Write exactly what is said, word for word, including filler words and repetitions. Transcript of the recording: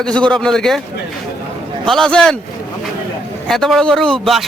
কিছু গরু আপনাদেরকে। ভালো আছেন? এত বড় গরু।